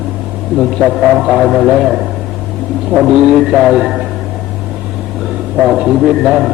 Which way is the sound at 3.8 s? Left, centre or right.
Centre.